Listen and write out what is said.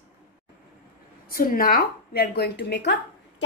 So now we are going to make a